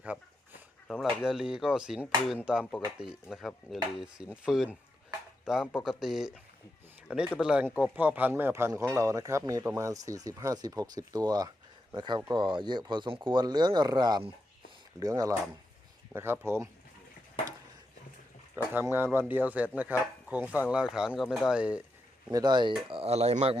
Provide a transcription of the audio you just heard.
ครับ สำหรับยายลีก็สินพืนตามปกตินะครับยายลีสินฟืน ตามปกติ อันนี้จะเป็นแหล่งกบพ่อพันธุ์แม่พันธุ์ของเรานะครับ มีประมาณ 40 50 60 ตัวนะครับ ก็เยอะพอสมควรเหลืองอาราม เหลืองอาราม นะครับผม ก็ทำงานวันเดียวเสร็จนะครับ โครงสร้างรากฐานก็ไม่ได้อะไรมาก